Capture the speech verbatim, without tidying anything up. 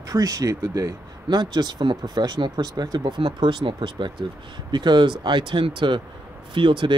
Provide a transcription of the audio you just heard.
Appreciate the day, not just from a professional perspective, but from a personal perspective, because I tend to feel today.